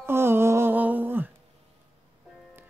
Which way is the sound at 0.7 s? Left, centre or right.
Right.